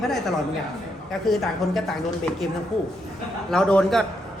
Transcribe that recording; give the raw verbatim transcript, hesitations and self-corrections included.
เขาได้ตลอดเหมือนกันก็คือต่างคนก็ต่างโดนเบรกเกมทั้งคู่ เราโดนก็